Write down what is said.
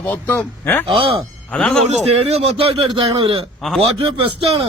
മൊത്തം. അതാണ് ഒരു സ്റ്റേഡിയം മൊത്തമായിട്ട് എടുത്തേക്കണവര്. What best ആണ്.